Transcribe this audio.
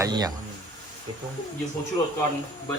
อีหยัง ยืมผงชูรสก่อนเบิด